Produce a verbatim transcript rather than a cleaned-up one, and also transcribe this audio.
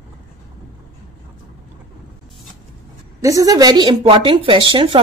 This is a very important question from